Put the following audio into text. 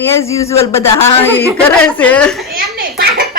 As usual બધા હા એ કરે છે. એમ નહીં.